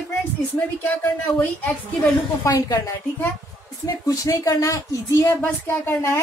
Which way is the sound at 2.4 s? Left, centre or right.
Left.